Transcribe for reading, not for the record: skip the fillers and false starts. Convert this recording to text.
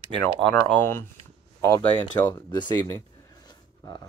on our own all day until this evening.